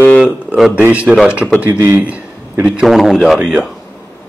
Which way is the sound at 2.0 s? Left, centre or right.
Centre.